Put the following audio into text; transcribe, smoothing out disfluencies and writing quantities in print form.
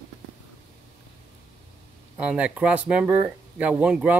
On that cross member, got one